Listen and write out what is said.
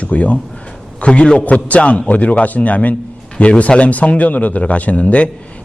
고요. 그 길로 곧장 어디로 가셨냐면 예루살렘 성전으로 들어가셨는데,